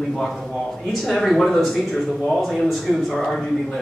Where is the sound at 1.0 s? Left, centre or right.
Centre.